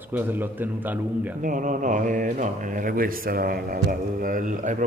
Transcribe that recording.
Scusa se l'ho tenuta lunga. No, no, no, no, era questa hai proprio.